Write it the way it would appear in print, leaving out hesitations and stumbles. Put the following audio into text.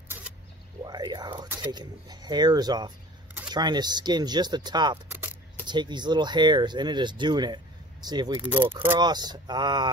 Wow, taking hairs off. Trying to skin just the top to take these little hairs, and it is doing it. Let's see if we can go across. Ah,